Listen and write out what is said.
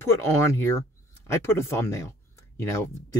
put on here, I put a thumbnail. You know,